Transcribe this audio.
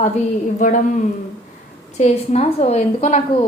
అవి ఇవ్వడం చేసిన. సో ఎందుకో నాకు.